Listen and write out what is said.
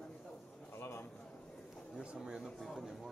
Hvala vam. Još samo jedno pitanje.